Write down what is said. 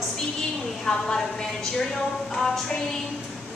Speaking, we have a lot of managerial training.